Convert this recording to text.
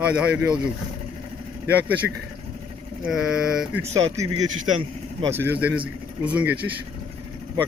Hadi hayırlı yolculuk. Yaklaşık 3 saatlik bir geçişten bahsediyoruz. Deniz uzun geçiş.